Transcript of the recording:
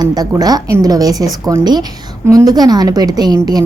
అంతా కూడా ఇందులో వేసేసుకోండి. ముందుగా నానబెడితే ఏంటి అంటే